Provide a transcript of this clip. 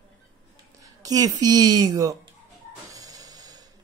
Che figo!